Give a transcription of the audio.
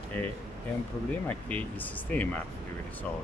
È un problema che il sistema deve risolvere.